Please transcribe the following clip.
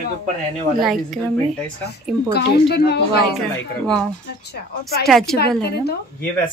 के ऊपर रहने वाला है, डिजिटल प्रिंट है इसका। इम्पोर्टेड। वाह, अच्छा, और स्ट्रेचेबल है ना ये। वैसे।